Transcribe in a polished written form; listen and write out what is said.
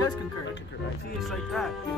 Does concur. I concur. See, it's like that.